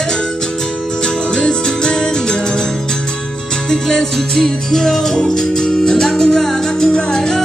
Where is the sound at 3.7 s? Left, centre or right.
Centre.